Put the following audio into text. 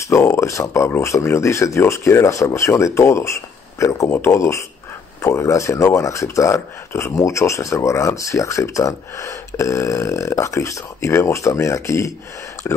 San Pablo también lo dice, Dios quiere la salvación de todos, pero como todos, por desgracia, no van a aceptar, entonces muchos se salvarán si aceptan a Cristo. Y vemos también aquí